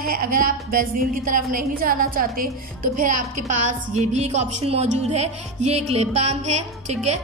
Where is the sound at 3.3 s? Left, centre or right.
Right.